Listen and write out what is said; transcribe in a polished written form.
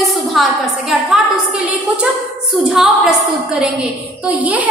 सुधार कर सके, अर्थात उसके लिए कुछ सुझाव प्रस्तुत करेंगे। तो ये है।